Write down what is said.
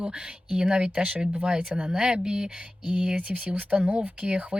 І навіть те, що відбувається на небі, і ці всі установки, хвилі.